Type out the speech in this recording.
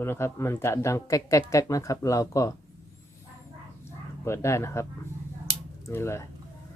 นะครับ มันจะดังแก๊กแก๊กแก๊กนะครับ เราก็ เปิดได้นะครับ นี่เลย